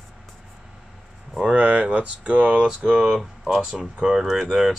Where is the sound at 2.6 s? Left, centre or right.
Centre.